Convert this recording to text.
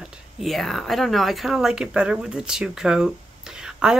Yeah, I don't know. I kind of like it better with the two coat. I